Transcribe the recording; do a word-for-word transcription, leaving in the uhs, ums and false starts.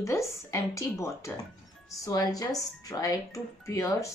This empty bottle. So I'll just try to pierce.